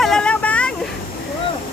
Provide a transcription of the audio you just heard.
เร็วๆแบงค์